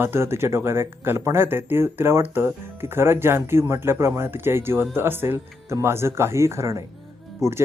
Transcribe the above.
मात्र तिच्या डोक्यात एक कल्पना येते, ती तिला वाटतं की खरंच जानकी म्हटल्याप्रमाणे तिची आई जिवंत असेल तर माझं काहीही खरं नाही. पुढच्या.